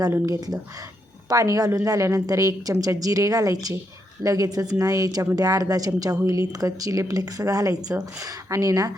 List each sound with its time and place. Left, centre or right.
0.3 s a woman's voice: right